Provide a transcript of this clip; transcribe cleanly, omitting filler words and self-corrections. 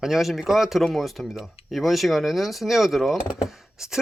안녕하십니까, 드럼몬스터입니다. 이번 시간에는 스네어 드럼.